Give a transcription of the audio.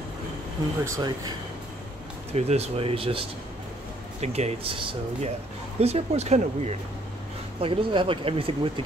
It looks like through this way is just the gates. So yeah, this airport's kind of weird. Like, it doesn't have like everything with the